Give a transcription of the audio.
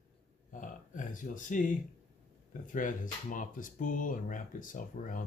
As you'll see, the thread has come off the spool and wrapped itself around.